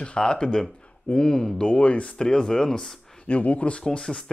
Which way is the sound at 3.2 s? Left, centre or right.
Left.